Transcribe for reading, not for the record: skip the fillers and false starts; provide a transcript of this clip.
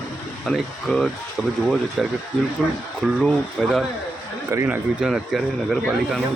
અને એક તમે જુઓ છો અત્યારે કે બિલકુલ ખુલ્લું મેદાન કરી નાખ્યું છે અને અત્યારે નગરપાલિકાનું.